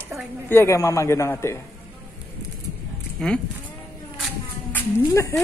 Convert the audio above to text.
Piye kayak mama gendong adik? Hmm?